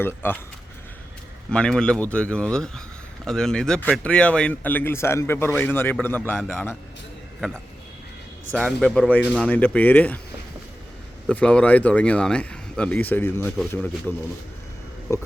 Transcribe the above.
മണിമുല്ല പൂത്ത് നിൽക്കുന്നത്. അതുപോലെ ഇത് പെട്രിയ വൈൻ അല്ലെങ്കിൽ sand paper wine എന്നറിയപ്പെടുന്ന പ്ലാന്റാണ്. കണ്ട, sand paper wine എന്നാണ് ഇതിന്റെ പേര്. ഇത് ഫ്ലവറായി തുടങ്ങിയതാണ്. ഈ സൈഡിൽ നിന്ന് കുറച്ചും കൂടെ കിട്ടുമെന്ന് തോന്നുന്നു.